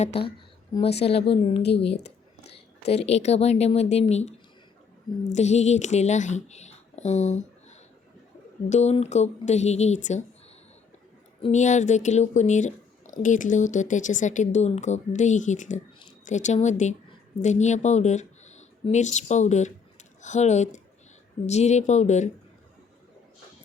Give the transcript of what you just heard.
आता मसाला बनवून घेऊयात. तर एका भांड्यामध्ये मी दही घेतलेलं आहे. 2 कप दही घ्यायचं. मी अर्धा किलो पनीर घेतलं होतं, त्याच्यासाठी 2 कप दही घेतलं. त्याच्यामध्ये धनिया पावडर, मिर्च पावडर, हळद, जिरे पावडर.